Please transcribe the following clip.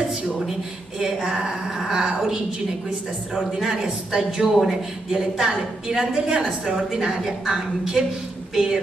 E ha origine questa straordinaria stagione dialettale pirandelliana, straordinaria anche per